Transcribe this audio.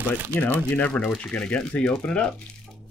But, you know, you never know what you're going to get until you open it up.